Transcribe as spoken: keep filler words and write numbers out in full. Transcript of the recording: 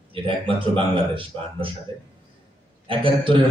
যেটা একমাত্র বাংলাদেশ বাহান্ন সালে। একাত্তরের।